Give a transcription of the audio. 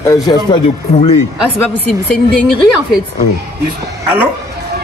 Espèce de couler. Ah, c'est pas possible, c'est une dinguerie en fait. Allô?